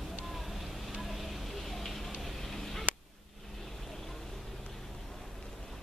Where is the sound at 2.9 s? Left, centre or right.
Right.